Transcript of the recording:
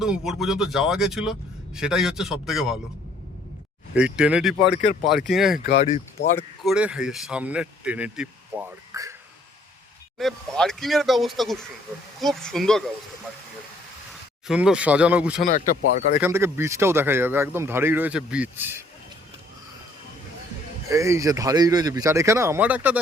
উপর পর্যন্ত যাওয়া গেছিল, সেটাই হচ্ছে সব থেকে ভালো। এই টেনেটি পার্কের পার্কিংয়ে গাড়ি পার্ক করে এই সামনে টেনেটি পার্ক, মানে পার্কিংয়ের ব্যবস্থা খুব সুন্দর, খুব সুন্দর ব্যবস্থা পার্কিংয়ের, সুন্দর সাজানো গুছানো একটা পার্ক। আর এখান থেকে বিচটাও দেখা যাবে, একদম ধারেই রয়েছে বিচ, এই যে ধারেই রয়েছে বিচ। আর এখানে আমার একটা